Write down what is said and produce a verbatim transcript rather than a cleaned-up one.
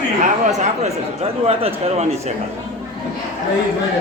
હા, બસ આપણે રજૂઆત જ કરવાની છે ખાલી.